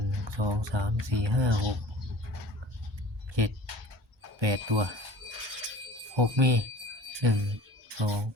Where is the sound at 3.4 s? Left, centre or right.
Right.